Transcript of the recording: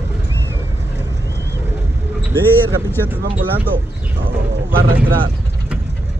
Verga, pinches van volando. Oh, va a arrastrar.